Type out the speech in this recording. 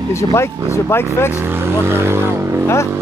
Is your bike fixed? Huh?